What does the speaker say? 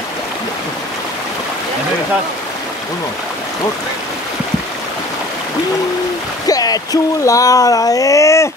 Uno, dos. ¡Qué chulada, eh!